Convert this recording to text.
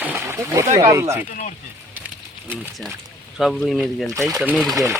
দেখতে পেয়েছি। আচ্ছা, সব রুই মৃগেল, তাই তো? মৃগেল।